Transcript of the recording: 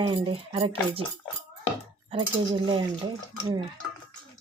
అండి, అర కేజీ ఉల్లిపాయ అండి.